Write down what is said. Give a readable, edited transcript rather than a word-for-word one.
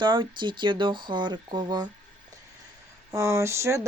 Тільки до Харкова. А ще.